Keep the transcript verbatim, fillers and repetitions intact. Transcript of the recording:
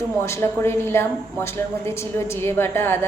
মশলা করে নিলাম। মশলার মধ্যে ছিল জিরে বাটা, আদা।